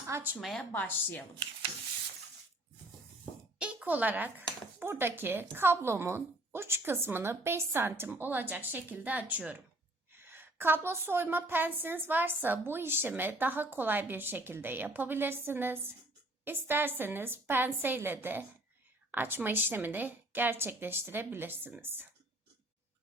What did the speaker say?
Açmaya başlayalım. İlk olarak buradaki kablomun uç kısmını 5 santim olacak şekilde açıyorum. Kablo soyma pensiniz varsa bu işlemi daha kolay bir şekilde yapabilirsiniz. İsterseniz penseyle de açma işlemini gerçekleştirebilirsiniz.